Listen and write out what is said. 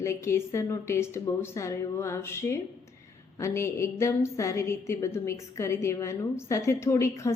એટલે કેસરનો ટેસ્ટ બહુ સારો એવો આવશે. અને એકદમ સારી રીતે બધું મિક્સ કરી દેવાનું. સાથે થોડી.